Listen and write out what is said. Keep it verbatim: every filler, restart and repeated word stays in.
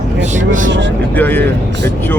ವಿದ್ಯೆ ಹೆಚ್ಚು.